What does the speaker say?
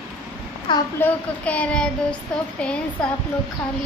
आप लोगों को कह रहे हैं दोस्तों, फ्रेंड्स, आप लोग खा।